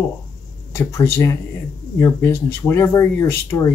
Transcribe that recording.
To present your business, whatever your story.